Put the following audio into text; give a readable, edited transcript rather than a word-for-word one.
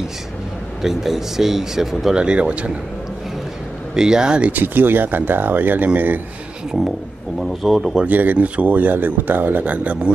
36 se fundó la Lira Huachana. Y ya de chiquillo ya cantaba, ya como nosotros, cualquiera que tiene su voz ya le gustaba la música.